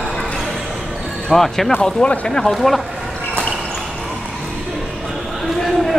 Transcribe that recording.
啊，前面好多了，前面好多了。